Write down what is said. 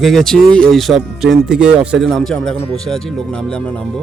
গেছি, এই সব ট্রেন থেকে অফসাইডে নামছে, আমরা এখনো বসে আছি, লোক নামলে আমরা নামবো।